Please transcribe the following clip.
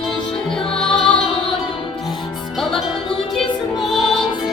Кружляють, спалахнуть і знов.